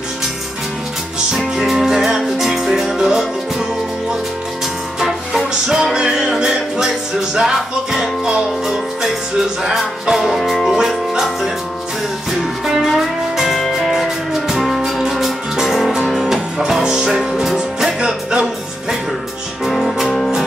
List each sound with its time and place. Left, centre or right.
1.6 s music: centre
5.0 s music: centre
12.3 s music: centre
19.6 s music: centre